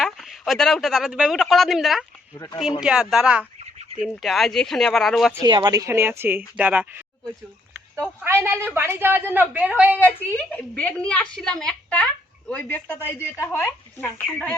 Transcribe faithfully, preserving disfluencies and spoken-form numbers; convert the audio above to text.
ওই দাঁড়া, ওটা দাঁড়া, বাবু, ওটা কলা দিম, দাঁড়া। তিনটা, দাঁড়া, তিনটা। আজ এখানে আবার আরো আছে, আবার এখানে আছে, দাঁড়া। তো ফাইনালি বাড়ি যাওয়ার জন্য বের হয়ে গেছি। ব্যাগ নিয়ে আসছিলাম একটা, ওই ব্যাগটা তাই যে এটা হয় না। কোনটা?